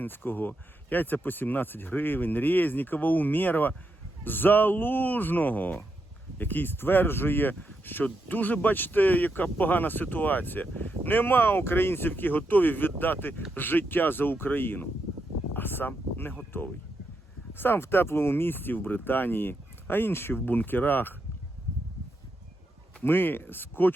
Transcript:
Зеленського, яйця по 17 гривень, Резнікова, Умєрова, Залужного, який стверджує, що дуже, бачите, яка погана ситуація. Нема українців, які готові віддати життя за Україну. А сам не готовий. Сам в теплому місті в Британії, а інші в бункерах. Ми з